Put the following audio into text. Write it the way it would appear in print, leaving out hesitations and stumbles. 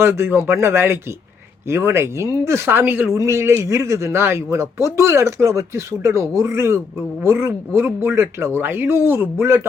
இவன் பண்ண வேலைக்கு. இவனை இந்து சாமிகள் உண்மையிலே இருக்குதுன்னா இவனை பொது இடத்துல வச்சு சுடணும். ஒரு ஒரு ஒரு புல்லட்டில் ஒரு 500 புல்லட்.